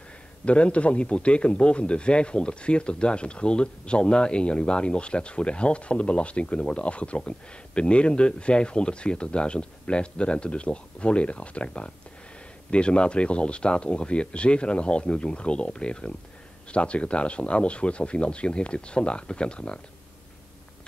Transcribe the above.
De rente van hypotheken boven de 540.000 gulden zal na 1 januari nog slechts voor de helft van de belasting kunnen worden afgetrokken. Beneden de 540.000 blijft de rente dus nog volledig aftrekbaar. Deze maatregel zal de staat ongeveer 7,5 miljoen gulden opleveren. Staatssecretaris Van Amelsvoort van Financiën heeft dit vandaag bekendgemaakt.